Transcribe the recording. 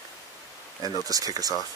And they'll just kick us off.